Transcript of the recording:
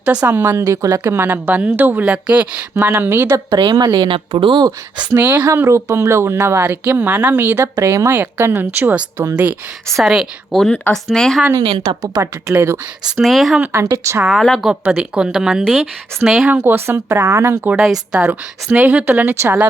సంబంధికులకి, మన బంధువులకే మన మీద ప్రేమ లేనప్పుడు స్నేహం రూపంలో ఉన్నవారికి మన మీద ప్రేమ ఎక్కడి నుంచి వస్తుంది? సరే, స్నేహాన్ని నేను తప్పు పట్టట్లేదు. స్నేహం అంటే చాలా గొప్పది. కొంతమంది స్నేహం కోసం ప్రాణం కూడా ఇస్తారు. స్నేహితులని చాలా.